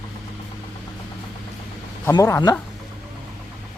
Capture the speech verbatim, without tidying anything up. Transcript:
밥 먹으러 안 나?